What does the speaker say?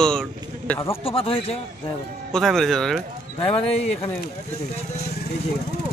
আর রক্তপাত হয়েছে ড্রাইভার। কোথায় মেরেছে ড্রাইভার? ড্রাইভারেই এখানে কেটে গেছে, এই জায়গায়।